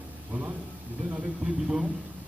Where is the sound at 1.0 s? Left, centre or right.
Right.